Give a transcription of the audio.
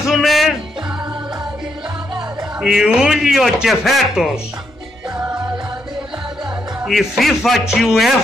Έρθουνε Ιούλιο και φέτος. Η FIFA και η UEFA.